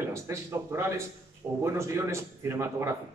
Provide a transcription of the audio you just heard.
tesis doctorales o buenos guiones cinematográficos.